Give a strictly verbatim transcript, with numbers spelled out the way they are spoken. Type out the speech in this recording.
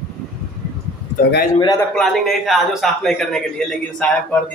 तो गाइस मेरा तो प्लानिंग नहीं था आज साफ नहीं करने के लिए, लेकिन साहब कर दिया।